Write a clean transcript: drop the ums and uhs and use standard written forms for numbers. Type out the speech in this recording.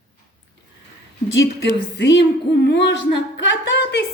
Дітки, взимку можна кататися.